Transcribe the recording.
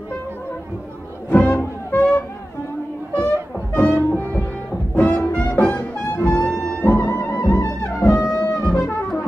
(no speech)